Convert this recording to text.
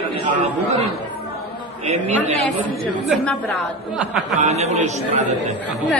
A Bugarin? Emir, Ne sviđa mi se, ima bradu. A ne voliš bradate? Ne.